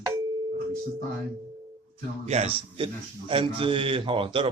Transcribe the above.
A revista Time, Yes, and oh,